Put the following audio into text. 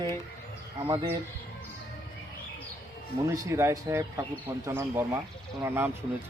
আমাদের মনীষী রায় সাহেব ঠাকুর পঞ্চানন বর্মা, তোমরা নাম শুনেছ।